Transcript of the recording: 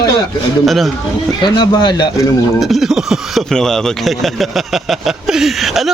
Ano? Ikaw na bahala. Ano? Namamag. Ano?